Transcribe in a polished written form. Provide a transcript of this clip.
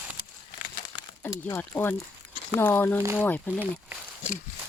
อันนี้ยอดอ่อน หน่อน้อยๆ เพิ่นเด้อนี่